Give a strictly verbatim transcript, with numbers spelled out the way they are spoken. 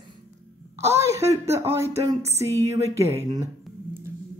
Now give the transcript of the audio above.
I hope that I don't see you again.